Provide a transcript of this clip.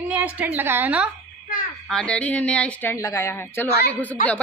नया स्टैंड लगाया है ना? हाँ, डैडी ने नया स्टैंड लगाया है। चलो आगे घुस जाओ।